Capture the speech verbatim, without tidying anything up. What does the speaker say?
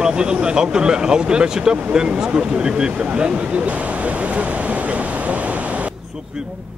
How to how to mess it up, then इसको recreate करना। सो फिर।